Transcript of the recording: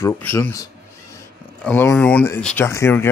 Interruptions. Hello everyone, it's Jack here again.